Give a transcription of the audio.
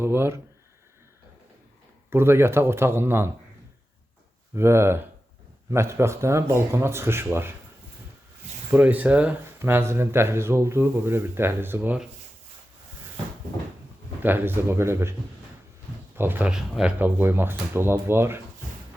Var. Burada yataq otağından və mətbəxdən balkona çıxış var. Bura isə mənzilin dəhlizi oldu. Bu belə bir dəhlizi var. Dəhlizdə belə bir paltar, ayaqqabı qoymaq üçün dolab var.